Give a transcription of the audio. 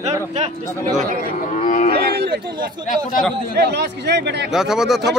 দাও, থাপড় দাও, থাপড়।